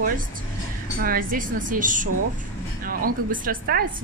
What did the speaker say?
Кость. Здесь у нас есть шов. Он как бы срастается.